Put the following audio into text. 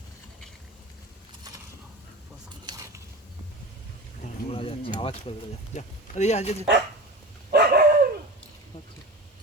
হ্যাঁ, ওরা যাচ্ছে, আওয়াজ করবে, যা যা, আরে যা যা, যা। আচ্ছা।